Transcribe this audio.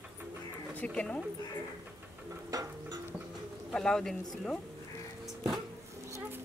Chicken, pulao దినుసులు.